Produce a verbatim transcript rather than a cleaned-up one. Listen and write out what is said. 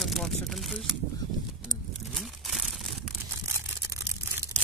One second, please. Mm-hmm.